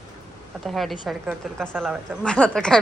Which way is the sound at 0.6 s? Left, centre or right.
Centre.